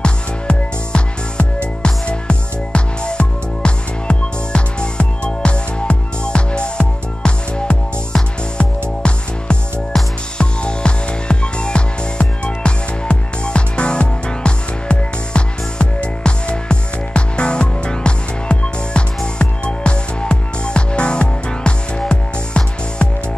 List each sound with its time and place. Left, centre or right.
0.0 s music: left